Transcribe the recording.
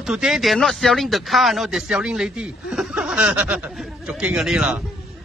Today they're not selling the car, no, they're selling lady. Joking only lah.